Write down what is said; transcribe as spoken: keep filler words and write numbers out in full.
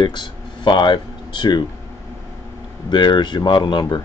Six five two. There's your model number.